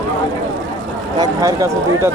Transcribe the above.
এক ভাইয়ের কাছে দুইটা।